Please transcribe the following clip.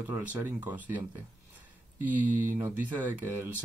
Otro el ser inconsciente. Y nos dice de que el